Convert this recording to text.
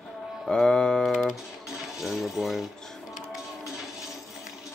Then we're going to.